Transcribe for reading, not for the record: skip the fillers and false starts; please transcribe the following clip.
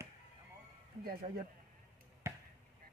Anh chàng sợ dịch.